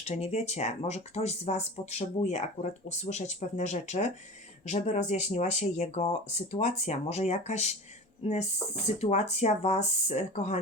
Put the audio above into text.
Nie wiecie. Może ktoś z Was potrzebuje akurat usłyszeć pewne rzeczy, żeby rozjaśniła się jego sytuacja. Może jakaś sytuacja Was, kochani,